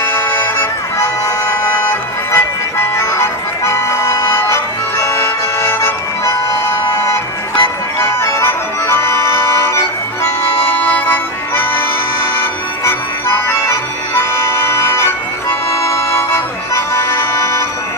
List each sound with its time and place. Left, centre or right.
0.0 s organ: left
7.6 s music: left
16.9 s accordion: left